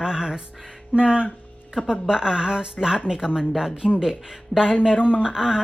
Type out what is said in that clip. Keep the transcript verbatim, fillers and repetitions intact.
Ahas na kapag ba ahas, lahat may kamandag. Hindi. Dahil merong mga ahas.